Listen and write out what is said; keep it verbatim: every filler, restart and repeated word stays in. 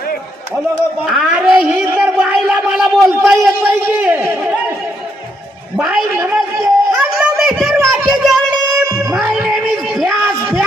अरे, ही तर बाईला मला बोलता येत नाही की. बाई, नमस्ते. Hello Mister, what is your name? My name is Vyas.